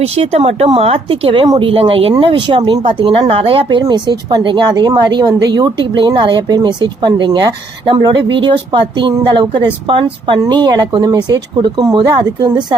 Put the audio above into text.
விஷயத்தை மட்டும் மாற்றிக்கவே முடியலங்க. என்ன விஷயம் அப்படின்னு பார்த்தீங்கன்னா, நிறையா பேர் மெசேஜ் பண்ணுறீங்க. அதே மாதிரி வந்து யூடியூப்லேயும் நிறைய பேர் மெசேஜ் பண்ணுறீங்க. நம்மளோட வீடியோஸ் பார்த்து இந்த அளவுக்கு ரெஸ்பான்ஸ் பண்ணி எனக்கு வந்து மெசேஜ் கொடுக்கும்போது அதுக்கு வந்து